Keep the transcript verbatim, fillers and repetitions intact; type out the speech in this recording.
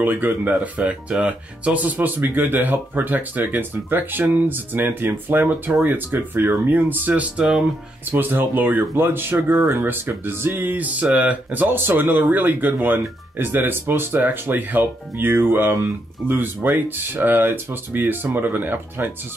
Really good in that effect. Uh, it's also supposed to be good to help protect against infections. It's an anti-inflammatory. It's good for your immune system. It's supposed to help lower your blood sugar and risk of disease. Uh, it's also another really good one is that it's supposed to actually help you um, lose weight. Uh, it's supposed to be somewhat of an appetite